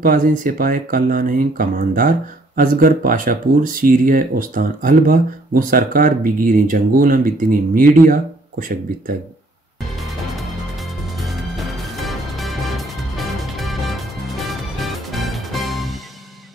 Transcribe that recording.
پازیں سپاہ ءِ کلانہیں کماندار اصغر پاشاپور سیریا ءِ استان حلب ءَ گوں سرکار بگیریں جنگولاں بیتگیں میڑے ءَ کشگ بیتگ۔